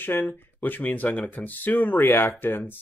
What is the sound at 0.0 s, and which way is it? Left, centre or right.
Speech, left.